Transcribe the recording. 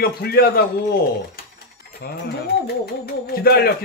불리하다고. 아, 뭐. 기다려.